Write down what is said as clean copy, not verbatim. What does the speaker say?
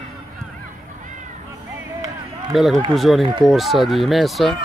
Bella conclusione in corsa di Messa.